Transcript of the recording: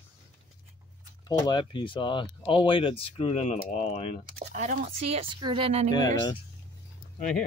Pull that piece off. Oh wait, it's screwed into the wall, ain't it? I don't see it screwed in anywhere. Yeah, it is. Right here.